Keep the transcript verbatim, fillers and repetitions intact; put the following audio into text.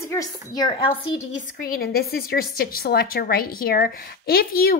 Your, your L C D screen, and this is your stitch selector right here. If you